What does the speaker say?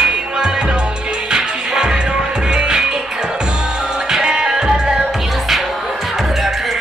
Whining on me, she whining on me. It goes, ooh, girl, I love you so. But I put